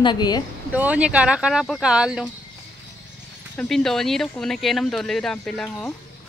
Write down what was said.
Gíyé. Donyi kara karapé kaldung. Émpin donyi dok kuné kenam dolída émpila ngo.